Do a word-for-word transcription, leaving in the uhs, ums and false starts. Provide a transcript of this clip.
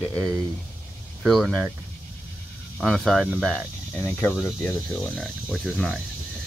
A filler neck on the side and the back, and then covered up the other filler neck, which is nice.